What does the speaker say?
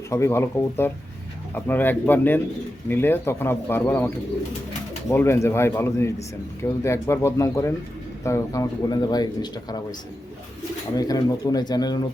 সবই ভালো কবুতর। আপনারা একবার নেন, নিলে তখন বারবার আমাকে বলবেন যে ভাই ভালো জিনিস দিচ্ছেন। কেউ যদি একবার বদনাম করেন তাহলে আমাকে বললেন যে ভাই এই জিনিসটা খারাপ হয়েছে। আমি এখানে নতুন, এই চ্যানেলে নতুন।